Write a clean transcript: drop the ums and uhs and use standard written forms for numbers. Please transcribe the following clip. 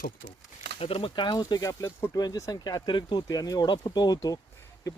शकतो. नाहीतर मग काय होतं की आपल्यात फुटव्यांची संख्या अतिरिक्त होते आणि एवढा फुटवा होतो की.